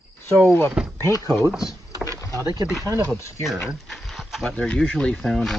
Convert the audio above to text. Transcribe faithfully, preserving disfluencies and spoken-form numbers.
So uh, paint codes, uh, they can be kind of obscure, but they're usually found on